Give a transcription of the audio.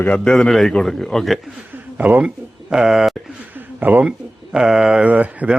അദ്ദേഹത്തിന് ലൈക്ക് കൊടുക്കുക. ഓക്കെ. അപ്പം ഇത്.